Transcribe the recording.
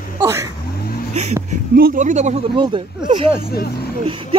Ne oldu? Abi de başladı. Ne oldu?